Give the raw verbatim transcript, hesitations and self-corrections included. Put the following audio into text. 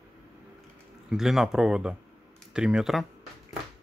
Длина провода три метра.